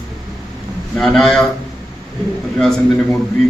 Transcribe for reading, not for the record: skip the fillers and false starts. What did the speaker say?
Knanaya ഭദ്രാസനത്തിന്റെ more.